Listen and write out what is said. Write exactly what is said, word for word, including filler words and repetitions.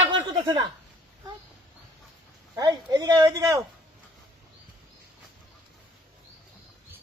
করতেছে না। এই, এদিকে আয়, এদিকে আয়।